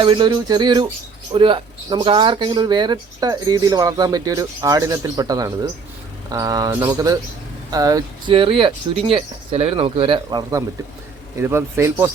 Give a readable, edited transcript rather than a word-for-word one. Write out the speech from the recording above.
വീട്ടിലൊരു ചെറിയൊരു നമുക്ക് ആർക്കെങ്കിലും ഒരു വേറിട്ട രീതിയിൽ വളർത്താൻ പറ്റിയൊരു ആടിനത്തിൽപ്പെട്ടതാണിത്. നമുക്കത് ചെറിയ ചുരുങ്ങിയ ചിലവിൽ നമുക്ക് ഇവരെ വളർത്താൻ പറ്റും. ഇതിപ്പം സെയിൽ പോസ്റ്റ്.